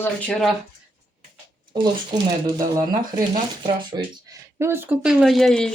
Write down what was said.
Вчора ложку меду дала. Нахрена, спрашують. І ось купила я їй.